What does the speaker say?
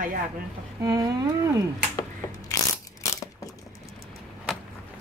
ยากเลยนะครับ